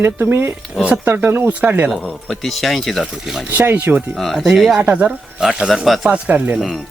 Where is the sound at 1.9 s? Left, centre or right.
Centre.